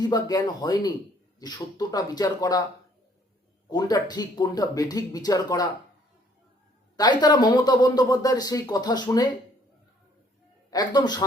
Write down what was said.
বা জ্ঞান হয়নি যে সত্যটা বিচার করা, কোনটা ঠিক কোনটা বেঠিক বিচার করা। তাই তারা মমতা বন্দ্যোপাধ্যায়ের সেই কথা শুনে একদম।